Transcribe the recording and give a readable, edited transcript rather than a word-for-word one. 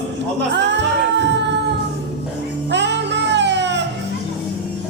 Allah sabırlar versin. Oğlum.